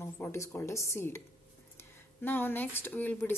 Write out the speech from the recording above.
Of what is called as seed. Now next we will be